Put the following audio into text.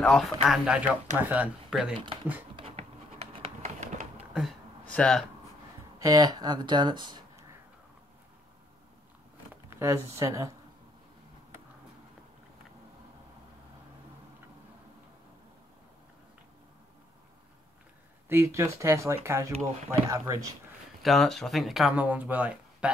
Off, and I dropped my phone. Brilliant. So, here are the donuts. There's the centre. These just taste like casual, like average donuts. I think the caramel ones were like better.